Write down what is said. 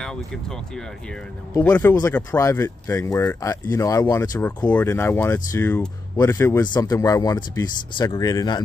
Now we can talk to you out here, and then. But what if it was like a private thing where I wanted to record and I wanted to? What if it was something where I wanted to be segregated, not